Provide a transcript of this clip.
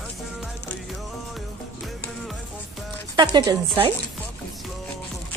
Tuck it inside.